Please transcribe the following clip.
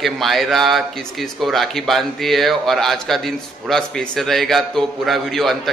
कि मायरा किस किस को राखी बांधती है और आज का दिन थोड़ा स्पेशल रहेगा, तो पूरा वीडियो अंत तक।